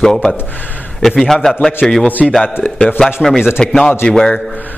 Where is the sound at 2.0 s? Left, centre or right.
Left.